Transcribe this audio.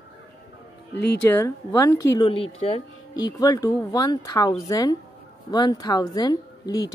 Liter, 1 kiloliter equal to 1000 liter.